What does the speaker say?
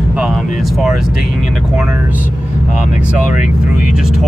As far as digging into corners, accelerating through, you just